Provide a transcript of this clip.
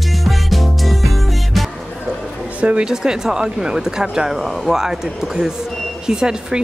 So we just got into an argument with the cab driver, what I did, because he said 3.